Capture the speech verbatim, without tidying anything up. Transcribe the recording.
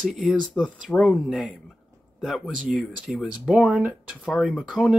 Is the throne name that was used. He was born Tafari Makonnen.